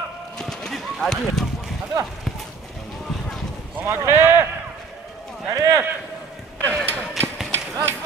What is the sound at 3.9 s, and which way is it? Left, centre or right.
Speech, right.